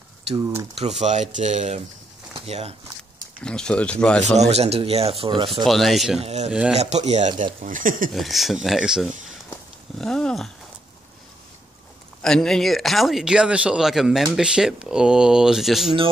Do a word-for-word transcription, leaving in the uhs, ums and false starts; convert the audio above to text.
To provide, uh, yeah, That's for, to provide honey. Flowers and to, yeah, for, uh, For pollination. Yeah. Uh, yeah, po- yeah, that one. Excellent, excellent. Ah. And, and you, how do you have a sort of like a membership, or is it just No.